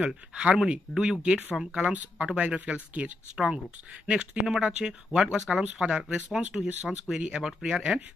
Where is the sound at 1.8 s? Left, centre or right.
Right.